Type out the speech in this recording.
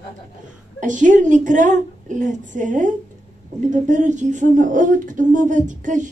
השיר נקרא לצאת, הוא מדבר על שאיפה מאוד קדומה ועתיקה.